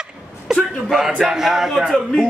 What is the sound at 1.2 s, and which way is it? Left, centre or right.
Speech, centre.